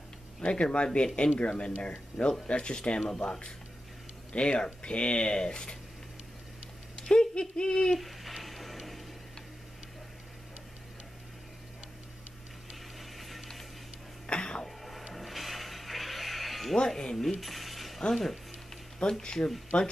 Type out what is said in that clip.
I think there might be an engram in there. Nope, that's just ammo box. They are pissed. Ow. What in you other bunch